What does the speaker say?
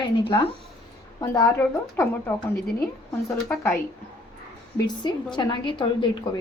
ಏನಿಲ್ಲ, ಒಂದು 6-7 ಟೊಮೊಟೊ ಹಾಕ್ಕೊಂಡಿದ್ದೀನಿ. ಒಂದು ಸ್ವಲ್ಪ ಕಾಯಿ ಬಿಡಿಸಿ ಚೆನ್ನಾಗಿ ತೊಳೆದು ಇಟ್ಕೋಬೇಕು.